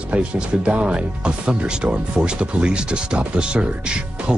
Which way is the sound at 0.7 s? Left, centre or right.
Right.